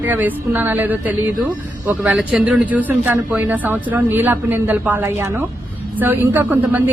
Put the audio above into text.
గా వేసుకున్నానా లేదో తెలియదు. ఒకవేళ చంద్రుని చూసుంటాను, పోయిన సంవత్సరం నీలాపనిందల పాలయ్యాను. సో ఇంకా కొంతమంది.